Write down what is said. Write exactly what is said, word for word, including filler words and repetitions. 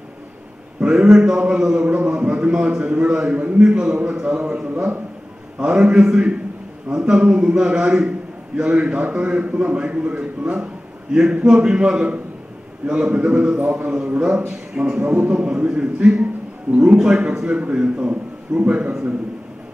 Private దవాఖానాలలో కూడా మన ప్రతిమ, చెలిమెడ ఇవన్నిట్లలో కూడా చాలా వాటిల్లో ఆరోగ్యశ్రీ అంతకుముందు ఉన్నా కానీ ఇవాళ నేను డాక్టరే చెప్తున్నా, మైక్ ముందర చెప్తున్నా, ఎక్కువ బీమార్లకు ఇవాళ పెద్ద పెద్ద దవాఖానాలలో కూడా మన ప్రభుత్వం పర్మిషన్ ఇచ్చి రూపాయి ఖర్చు లేకుండా చేస్తాం, రూపాయి ఖర్చు లేకుండా.